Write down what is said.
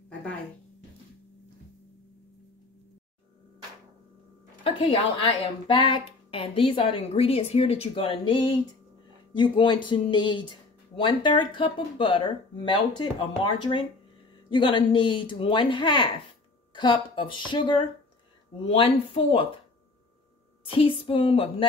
Bye-bye. Okay, y'all, I am back, and these are the ingredients here that you're going to need. You're going to need 1/3 cup of butter, melted or margarine. You're going to need 1/2 cup of sugar, 1/4 teaspoon of